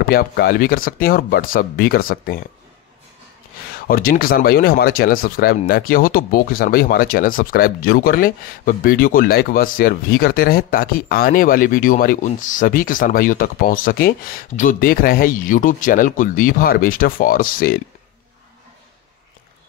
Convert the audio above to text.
पे आप कॉल भी कर सकते हैं और व्हाट्सएप भी कर सकते हैं। और जिन किसान भाइयों ने हमारा चैनल सब्सक्राइब न किया हो तो वो किसान भाई हमारा चैनल सब्सक्राइब जरूर कर लें, व वीडियो को लाइक व शेयर भी करते रहें ताकि आने वाले वीडियो हमारी उन सभी किसान भाइयों तक पहुंच सके जो देख रहे हैं YouTube channel Kuldeep harvester for sale.